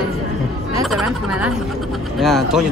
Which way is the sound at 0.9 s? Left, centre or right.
Centre.